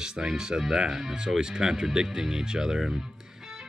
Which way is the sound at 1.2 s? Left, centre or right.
Right.